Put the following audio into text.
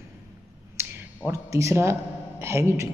और तीसरा, heavy drink.